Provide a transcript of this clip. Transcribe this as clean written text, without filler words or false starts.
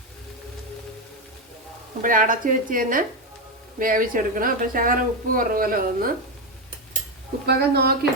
അപ്പോൾ അടച്ച് വെച്ച് തന്നെ വേവിച്ചെടുക്കണം. അപ്പോൾ ശകലം ഉപ്പ് കുറവ് പോലെ വന്ന് ഉപ്പൊക്കെ നോക്കി.